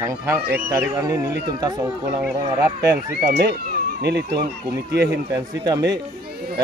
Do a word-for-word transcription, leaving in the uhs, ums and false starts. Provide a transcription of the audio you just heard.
Thang thang ek tarik ani nilitum ta songkolang rong rat pen sita me nilitum komite hin pen sita me.